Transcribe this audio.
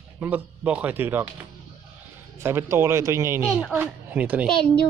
มันบ่ค่อยถืกดอก ใส่เป็นโตเลยตัวใหญ่นี่ นี่ตัวนี้ เต้นอยู่